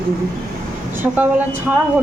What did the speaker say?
সকালবেলা ছাড়া।